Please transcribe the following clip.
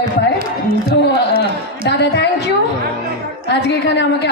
পায়। তো দাদা, thank you আজকে এখানে আমাকে।